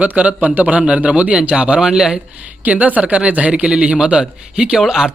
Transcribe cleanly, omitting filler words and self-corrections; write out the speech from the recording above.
करत पंतप्रधान नरेंद्र मोदी यांचे आभार मानले आहेत. केंद्र सरकारने जाहीर केलेली ही मदत ही केवळ